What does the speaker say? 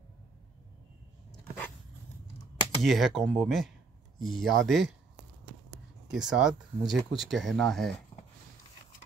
ये है कॉम्बो में यादें के साथ मुझे कुछ कहना है।